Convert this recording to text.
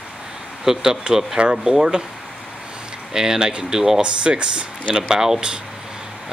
Hooked up to a paraboard, and I can do all six in about